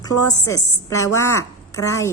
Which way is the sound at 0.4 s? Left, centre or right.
Centre.